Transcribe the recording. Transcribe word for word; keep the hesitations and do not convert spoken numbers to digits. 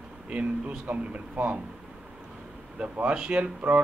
In two's complement form. The partial product.